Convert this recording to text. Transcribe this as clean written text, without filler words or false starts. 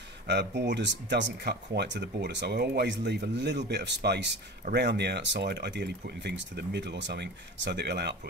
Borders doesn't cut quite to the border, so I always leave a little bit of space around the outside, ideally putting things to the middle or something so that it'll output.